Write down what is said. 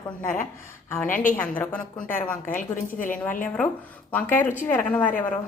అనుకుంటున్నారా? అవునండి, అందరూ కొనుక్కుంటారు. వంకాయల గురించి తెలియని వాళ్ళు ఎవరు, వంకాయ రుచి వెరగని వారు ఎవరు?